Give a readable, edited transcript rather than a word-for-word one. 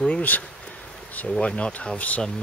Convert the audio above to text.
Brews, so why not have some